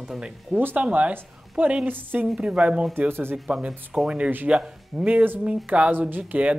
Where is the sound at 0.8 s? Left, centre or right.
Right.